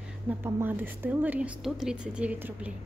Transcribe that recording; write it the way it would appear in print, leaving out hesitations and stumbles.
На помады Stellary 139 рублей.